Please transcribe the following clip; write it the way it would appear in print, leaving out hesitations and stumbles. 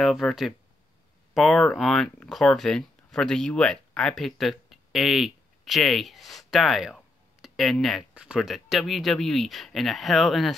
Versus Baron Corbin for the US. I picked the AJ Styles. And next for the WWE in a Hell in a